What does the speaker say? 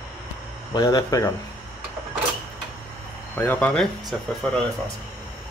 Voy a despegar. Ahí apagué, se fue fuera de fase.